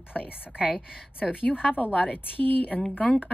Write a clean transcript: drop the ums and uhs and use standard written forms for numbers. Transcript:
Place, okay? So if you have a lot of tea and gunk